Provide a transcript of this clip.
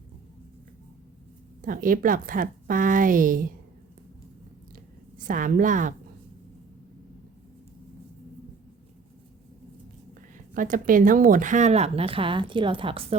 ถัก F หลักถัดไป 3 หลัก ก็จะเป็นทั้งหมด 5 หลักนะคะ ที่เราถักโซ่